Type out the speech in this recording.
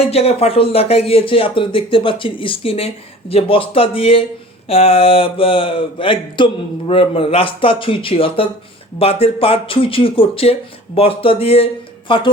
অনেক জায়গায় ফাটল দেখা গিয়েছে। আপনারা দেখতে পাচ্ছেন স্ক্রিনে যে বস্তা দিয়ে একদম রাস্তা ছুঁই ছুঁই, অর্থাৎ বাঁধের পাড় ছুঁই ছুঁই করছে, বস্তা দিয়ে ফাটল।